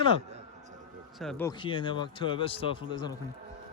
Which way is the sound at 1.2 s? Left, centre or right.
Centre.